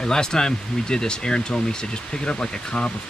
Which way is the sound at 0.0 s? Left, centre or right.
Centre.